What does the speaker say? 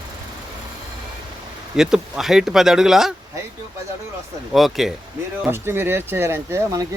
ఎత్తు height 10 అడుగులా? Height 10 అడుగులు వస్తుంది. ఓకే. మీరు ఫస్ట్ మీరు ఏం చేయాలంటే మనకి.